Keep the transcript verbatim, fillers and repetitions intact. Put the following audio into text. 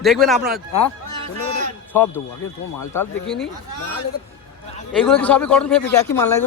দেখবেন আপনার, হ্যাঁ, সব দেবো, আগে তোমার মাল টাল দেখিয়ে নি। এইগুলো কি সবই কটন ফেব্রিক, একই মাল না এগুলো?